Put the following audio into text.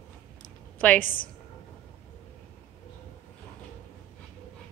Place.